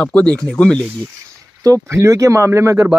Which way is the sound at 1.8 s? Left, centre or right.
Right.